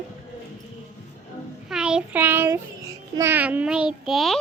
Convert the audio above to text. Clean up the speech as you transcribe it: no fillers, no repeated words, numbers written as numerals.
Hi friends, మా అమ్మ అయితే.